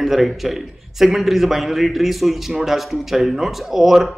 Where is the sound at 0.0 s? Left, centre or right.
Centre.